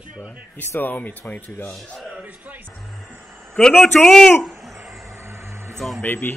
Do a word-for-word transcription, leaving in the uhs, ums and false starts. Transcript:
Bro. You still owe me twenty-two dollars. Garnacho! It's on, baby.